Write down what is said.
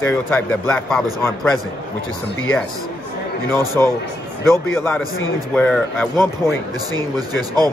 Stereotype that black fathers aren't present, which is some BS. You know, so there'll be a lot of scenes where at one point the scene was just, oh,